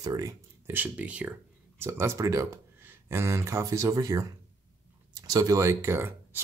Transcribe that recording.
30. They should be here. So that's pretty dope. And then coffee's over here. So if you like